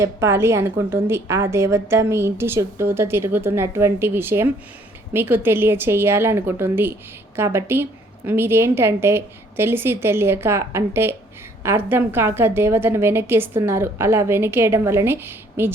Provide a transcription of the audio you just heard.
చెప్పాలి అనుకుంటుంది. ఆ దేవత మీ ఇంటి చుట్టూత తిరుగుతున్నటువంటి విషయం మీకు తెలియచేయాలనుకుంటుంది. కాబట్టి మీరేంటంటే తెలిసి తెలియక అంటే అర్థం కాక దేవతను వెనకేస్తున్నారు. అలా వెనకేయడం వల్లనే మీ.